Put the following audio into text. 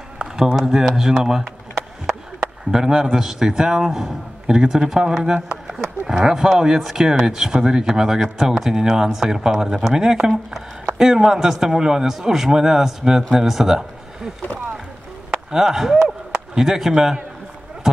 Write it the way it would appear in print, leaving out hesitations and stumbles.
Pavardė žinoma. Bernardas štai ten, irgi turi pavardę. Rafal Jackevič, padarykime tokį tautinį niuansą ir pavardę paminėkim. Ir Mantas Tamulionis už manęs, bet ne visada. Judėkime.